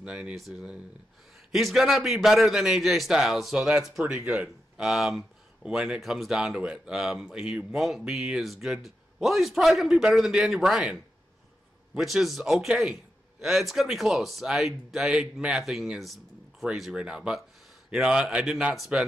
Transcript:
96, 90. He's going to be better than AJ Styles, so that's pretty good when it comes down to it. He won't be as good. Well, he's probably going to be better than Daniel Bryan, which is okay. It's going to be close. I mathing is crazy right now, but, you know, I did not spend